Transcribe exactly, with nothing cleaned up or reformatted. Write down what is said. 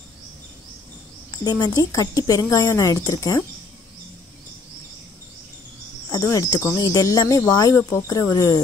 அதே மாதிரி கட்டி பெருங்காயம் நான் எடுத்திருக்கேன், அதுவும் எடுத்துக்கோங்க. இது எல்லாமே வாயுவை போக்குற ஒரு